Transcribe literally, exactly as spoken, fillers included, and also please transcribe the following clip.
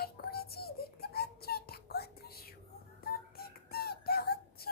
করেছি, দেখতে পাচ্ছ এটা কত সুন্দর দেখতে। এটা হচ্ছে।